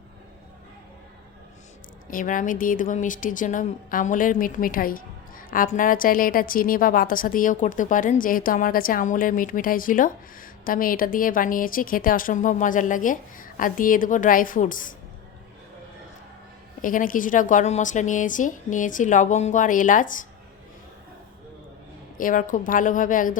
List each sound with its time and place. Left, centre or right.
2.0 s speech: left
16.8 s speech: left
22.2 s speech: left